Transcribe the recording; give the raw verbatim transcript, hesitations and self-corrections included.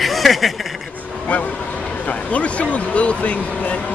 Well, go ahead. What are some of the little things that